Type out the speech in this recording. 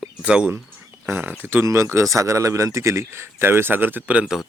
जाऊन तिथून मग सागराला विनंती केली. त्यावेळी सागर तिथपर्यंत होता.